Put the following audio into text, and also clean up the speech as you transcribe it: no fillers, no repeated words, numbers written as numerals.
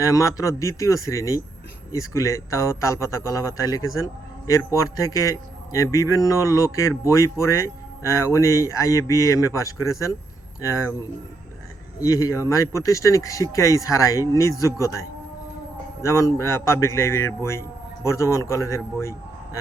মাত্র দ্বিতীয় শ্রেণী স্কুলে, তাও তালপাতা কলাপাতায় লিখেছেন। এরপর থেকে বিভিন্ন লোকের বই পড়ে উনি IA BA MA পাশ করেছেন। মানে প্রাতিষ্ঠানিক শিক্ষাই ছাড়াই নিজ যোগ্যতায়, যেমন পাবলিক লাইব্রেরির বই, ব্রজমোহন কলেজের বই,